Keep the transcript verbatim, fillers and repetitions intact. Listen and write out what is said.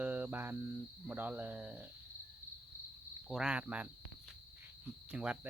បានមកដល់កូរ៉ាតបាទ จังหวัด។